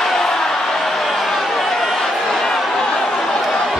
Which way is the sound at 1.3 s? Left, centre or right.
Centre.